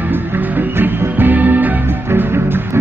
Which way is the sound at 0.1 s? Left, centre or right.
Right.